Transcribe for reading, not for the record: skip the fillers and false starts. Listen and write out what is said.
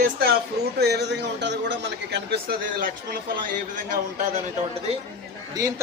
చేస్తే ఆ ఫ్రూట్ ఏ విధంగా ఉంటుందో కూడా మనకి కనిపిస్తుంది. ఇది లక్ష్మణ ఫలం ఏ విధంగా ఉంటుంది అనేటువంటిది. దీని.